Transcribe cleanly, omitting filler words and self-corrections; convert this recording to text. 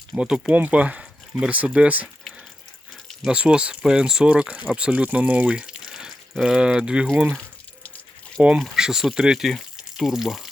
Мотопомпа Mercedes, насос PN40 абсолютно новий, двигун ОМ 603 турбо.